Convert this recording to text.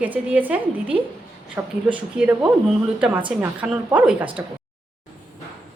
কেচে দিয়েছে দিদি, সবগুলো শুকিয়ে দেবো। নুন হলুদটা মাছে মাখানোর পর ওই কাজটা করবো।